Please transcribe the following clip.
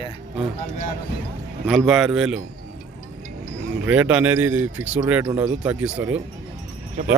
46,000 rate అనేది ఇది fixed rate ఉండదు, తగ్గిస్తారు.